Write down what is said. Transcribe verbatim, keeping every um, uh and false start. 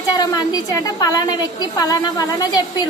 సమాచారం అందించారంటే పలానా వ్యక్తి పలానా పలానా చెప్పిర్రు.